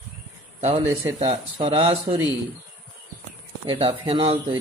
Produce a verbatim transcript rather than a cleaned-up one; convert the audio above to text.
তাহলে সেটা সরাসরি এটা ফেনল তৈরি।